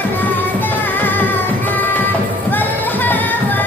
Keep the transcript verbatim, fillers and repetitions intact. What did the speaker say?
نادانا والهوى.